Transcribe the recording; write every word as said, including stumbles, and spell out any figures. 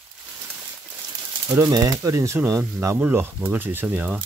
으름의 어린 순은 나물로 먹을 수 있으며.